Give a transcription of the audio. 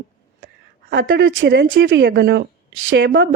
అతడు చిరంజీవి యగును. షేబ.